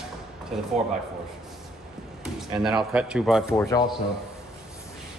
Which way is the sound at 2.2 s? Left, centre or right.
Centre.